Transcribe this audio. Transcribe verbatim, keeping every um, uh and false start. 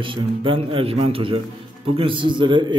Ben Ercüment Hoca. Bugün sizlere